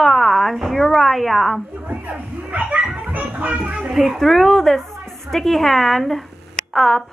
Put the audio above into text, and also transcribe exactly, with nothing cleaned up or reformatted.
Gosh, Uriah. He threw this sticky hand up.